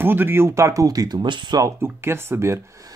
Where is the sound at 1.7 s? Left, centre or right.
Right.